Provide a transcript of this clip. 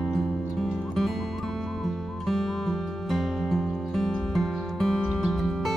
(no speech)